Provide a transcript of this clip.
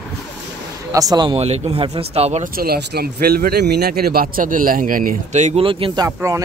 আসসালামু আলাইকুম। হ্যাঁ ফ্রেন্ডস, তো আবারও চলে আসলাম ভেলভেটের মিনাকারি বাচ্চাদের লেহেঙ্গা নিয়ে। তো এগুলো কিন্তু আপনারা অনেক